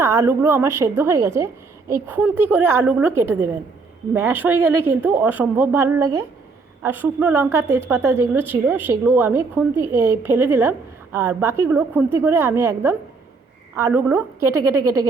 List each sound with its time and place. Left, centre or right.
0.0 s a woman's voice: centre
4.1 s a woman's voice: centre
4.7 s speech: right
5.0 s a woman's voice: centre
14.4 s speech: right